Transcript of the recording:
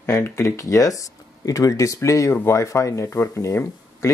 And click yes. It will display your Wi-Fi network name.